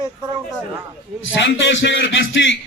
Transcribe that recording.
Santosh Nagar Basti.